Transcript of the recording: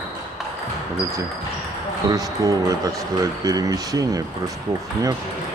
Вот эти прыжковые, так сказать, перемещения, прыжков нет.